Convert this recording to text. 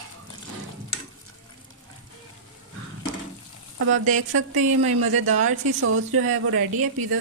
अब आप देख सकते हैं हमारी मज़ेदार सी सॉस जो है वो रेडी है, पिज़्ज़ा।